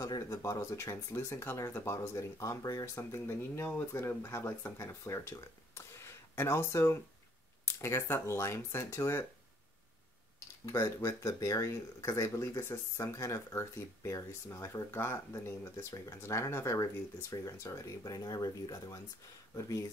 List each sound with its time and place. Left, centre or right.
0.0 s speech: left
0.4 s speech: left
3.0 s speech: left
10.6 s speech: left
16.2 s speech: left